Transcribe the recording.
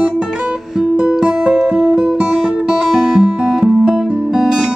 (no speech)